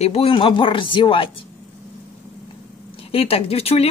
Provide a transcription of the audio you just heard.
И будем оборзевать. Итак, девчули,